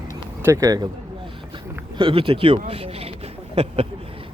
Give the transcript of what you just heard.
Tek yakaladım. Öbür teki yok.